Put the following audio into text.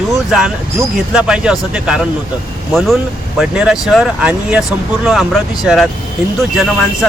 जीव घेतला पाहिजे असं ते कारण नव्हतं. म्हणून बडनेरा शहर आणि या संपूर्ण अमरावती शहरात हिंदू जनमानसात.